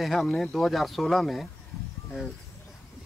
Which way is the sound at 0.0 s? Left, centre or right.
Centre.